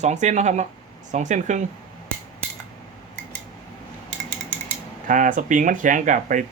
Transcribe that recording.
2 เส้นเนาะครับเนาะ2 เส้นครึ่ง ถ้าสปริงมันแข็งกับไป